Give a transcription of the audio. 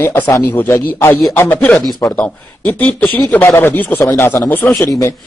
आसानी हो जाएगी। आइए अब मैं फिर हदीस पढ़ता हूं। इतनी तशरीह के बाद अब हदीस को समझना आसान है। मुस्लिम शरीफ में।